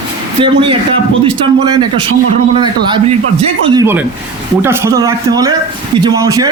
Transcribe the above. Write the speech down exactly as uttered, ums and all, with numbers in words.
তেমনি একটা প্রতিষ্ঠান বলেন, একটা সংগঠন বলেন, একটা লাইব্রেরি বা যে কোনো জিনিস বলেন, ওটা সচল রাখতে হলে কিছু মানুষের।